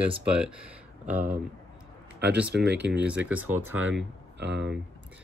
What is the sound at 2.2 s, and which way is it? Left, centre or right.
Speech, right.